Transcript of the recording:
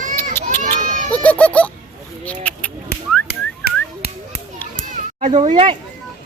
આ જો.